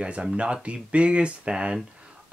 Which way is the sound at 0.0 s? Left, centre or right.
Right.